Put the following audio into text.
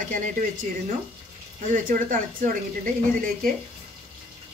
തിളയ്ക്കാനായിട്ട് വെച്ചിരുന്നു. അത് വെച്ച് ഇവിടെ തിളച്ച് തുടങ്ങിയിട്ടുണ്ട്. ഇനി ഇതിലേക്ക്